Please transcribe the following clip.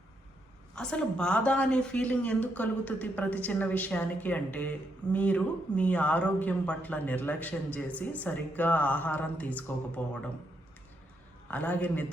అసలు బాధ అనే ఫీలింగ్ ఎందుకు కలుగుతుంది ప్రతి చిన్న విషయానికి అంటే, మీరు మీ ఆరోగ్యం పట్ల నిర్లక్ష్యం చేసి సరిగ్గా ఆహారం తీసుకోకపోవడం, అలాగే నిద్ర.